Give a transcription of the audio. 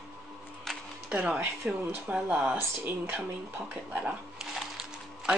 That I filmed my last incoming pocket letter. I